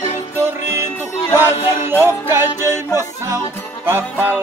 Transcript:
Sorrindo, quase louca de emoção, pra falar.